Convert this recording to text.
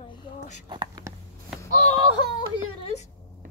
My gosh. Oh, here it is.